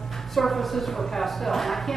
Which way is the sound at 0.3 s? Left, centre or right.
Centre.